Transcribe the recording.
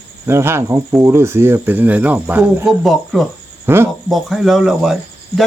แนวทางของปู่ฤาษีเป็นจังไดเนาะบาด ปู่ก็บอกด้วย ฮะ บอกให้แล้วละไว้